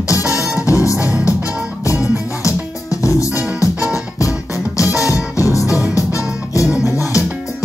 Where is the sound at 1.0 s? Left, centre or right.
Centre.